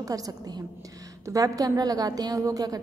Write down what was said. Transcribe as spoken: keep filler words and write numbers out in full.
कर सकते हैं। तो वेब कैमरा लगाते हैं और वो क्या करते